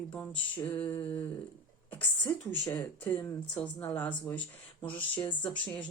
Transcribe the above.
Bądź ekscytuj się tym, co znalazłeś. Możesz się zaprzyjaźnić.